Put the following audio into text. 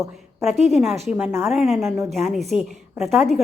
ಪ್ರತಿದಿನ ಶ್ರೀಮನ್ನಾರಾಯಣನನ್ನು ಧ್ಯಾನಿಸಿ ವ್ರತಾದಿಗಳನ್ನು.